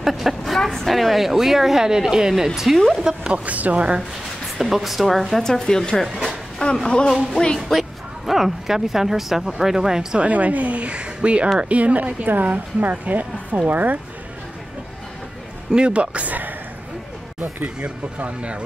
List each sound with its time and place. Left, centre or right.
0.0 s a woman's voice: centre
3.0 s a woman's voice: centre
3.4 s a woman's voice: right
4.6 s speech: centre
5.4 s speech: centre
7.5 s a woman's voice: centre
10.1 s a woman's voice: right
15.7 s speech: right
17.7 s a woman's voice: right